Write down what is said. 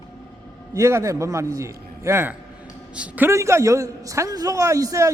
이해가 돼? 뭔 말인지. 예. 그러니까 산소가 있어야.